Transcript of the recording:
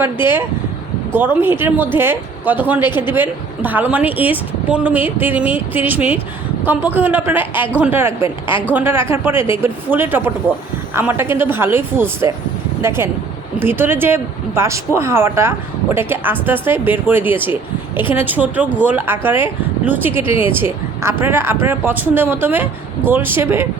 দিয়ে গরম হিটের মধ্যে কতক্ষণ রেখে দিবেন, ভালো মানে ইস্ট 15 minute, 30 minute, কমপক্ষে হলে আপনারা 1 ঘন্টা রাখবেন। 1 ঘন্টা রাখার পরে দেখবেন ফুলে টপটপো। আমারটা কিন্তু ভালোই ফুলছে। দেখেন ভিতরে যে বাষ্প হাওয়াটা ওটাকে আস্তে আস্তে বের করে দিয়েছি। এখানে ছোট গোল আকারে লুচি কেটে নিয়েছি। আপনারা আপনারা পছন্দের মতো গোল শেপে।